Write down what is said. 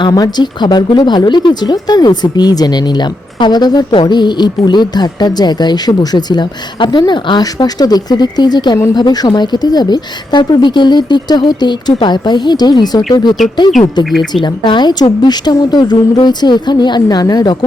আমার যে খাবারগুলো ভালো লেগেছিল তার রেসিপিই জেনে নিলাম। খাওয়া দাওয়ার পরে এই পুলের ধারটার জায়গায় এসে বসেছিলাম। আপনার না আশপাশটা দেখতে দেখতেই যে কেমনভাবে সময় কেটে যাবে। তারপর বিকেলের দিকটা হতে একটু পায়ে পায়ে হেঁটে রিসর্টের ভেতরটাই ঘুরতে গিয়েছিলাম। প্রায় 24টা মতো রুম রয়েছে এখানে, আর নানা রকম।